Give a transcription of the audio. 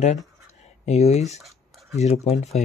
U is 0.5.